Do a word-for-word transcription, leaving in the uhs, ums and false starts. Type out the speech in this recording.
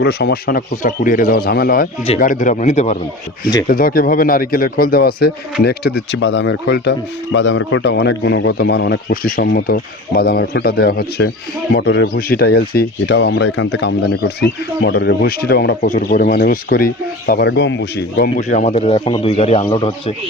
সমস্যা না, খুচরা কুরিয়ারে যাওয়া ঝামেলা হয়, জি। গাড়ি ধরে আপনি নিতে পারবেন। জি। তো যাক, এভাবে নারিকেলের খোল দেওয়া আছে। নেক্সটে দিচ্ছি বাদামের খোলটা। বাদামের খোলটা অনেক গুণগত মান, অনেক পুষ্টিসম্মত বাদামের খোলটা দেওয়া হচ্ছে। মটরের ভুসিটা এলসি, এটাও আমরা এখান থেকে আমদানি করছি। মটরের ভুসিটাও আমরা প্রচুর পরিমাণে ইউজ করি। তারপরে গম ভুসি, গম ভুসি আমাদের এখনও দুই গাড়ি আনলোড হচ্ছে।